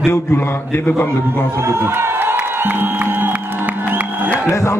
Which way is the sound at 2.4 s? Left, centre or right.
Right.